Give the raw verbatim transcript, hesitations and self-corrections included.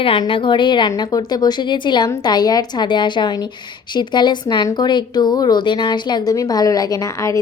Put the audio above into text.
রান্নাঘরে রান্না করতে বসে গেছিলাম, তাই আর ছাদে আসা হয়নি। শীতকালে স্নান করে একটু রোদে না আসলে একদমই ভালো লাগে না। আর।